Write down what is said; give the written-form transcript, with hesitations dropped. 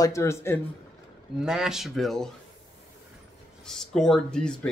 Collectors in Nashville scored these.